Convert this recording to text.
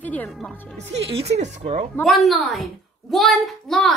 Video, Marty. Is he eating a squirrel? One line. One line.